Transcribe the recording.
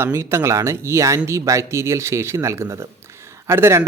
സംയുക്തങ്ങളാണ് ഈ anti bacterial ശേഷി നൽകുന്നത്. അടുത്ത.